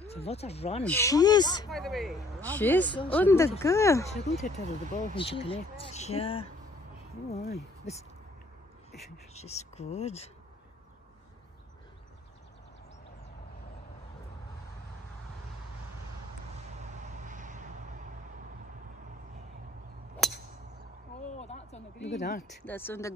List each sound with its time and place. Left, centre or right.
0.0 s speech: centre
1.7 s speech: centre
4.1 s speech: centre
9.3 s speech: centre
17.2 s vehicle: right
20.2 s a sound: centre
21.4 s a sound: centre
22.0 s speech: left
22.7 s speech: centre